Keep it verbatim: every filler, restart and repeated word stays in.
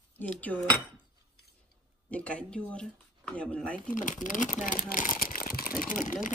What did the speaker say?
Dưa chua, dưa cải chua đó. Giờ mình lấy cái bịch nước ra ha, lấy cái bịch nước.